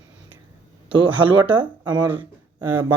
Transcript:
তো হালুয়াটা আমার।